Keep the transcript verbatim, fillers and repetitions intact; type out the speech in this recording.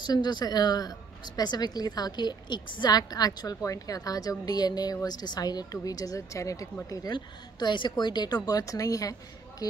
जो स्पेसिफिकली था कि exact actual point क्या था जब D N A was decided to be just genetic material, तो ऐसे कोई date of birth नहीं है कि।